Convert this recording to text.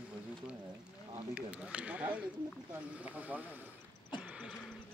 वजू तो है।